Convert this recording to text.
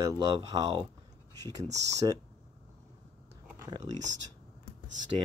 I love how she can sit, or at least stand.